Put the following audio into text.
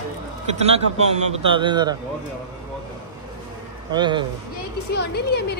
कितना खपा हूँ मैं, बता दें जरा। बहुत ज़्यादा, बहुत ज़्यादा। ये किसी और ने लिया मेरे।